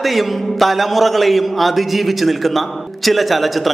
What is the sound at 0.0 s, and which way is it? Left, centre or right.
A man's voice, centre.